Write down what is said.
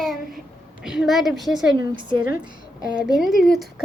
Bu arada bir şey söylemek istiyorum. Benim de YouTube